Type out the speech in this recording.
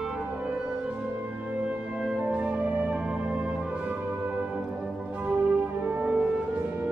(no speech)